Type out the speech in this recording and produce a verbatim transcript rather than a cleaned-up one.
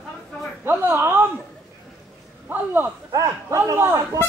يلا يا عمرو، خلص خلص.